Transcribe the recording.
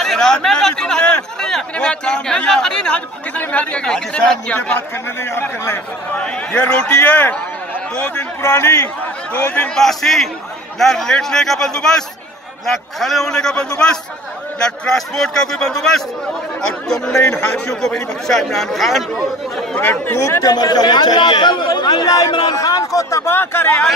रात में भी तुमने वो काम किया। मुझे बात करने नहीं, आप कर लें। ये रोटी है 2 दिन पुरानी, 2 दिन बासी, ना लेटने का बंदोबस्त, ना खड़े होने का बंदोबस्त, ना ट्रांसपोर्ट का कोई बंदोबस्त, और तुमने इन हाजियों को भी नहीं बख्शा। इमरान खान, तुम्हें डूब के मर जाना चाहिए। अल्लाह इमरान खान को तबाह करे।